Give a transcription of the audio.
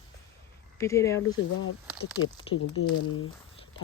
ปีที่แล้วรู้สึกว่าจะเก็บถึงเดือน